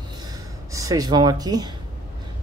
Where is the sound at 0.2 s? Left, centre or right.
Centre.